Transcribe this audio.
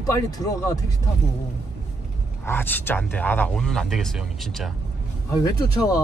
빨리 들어가, 택시 타고. 아, 진짜 안 돼. 아, 나 오늘은 안 되겠어, 형님, 진짜. 아, 왜 쫓아와?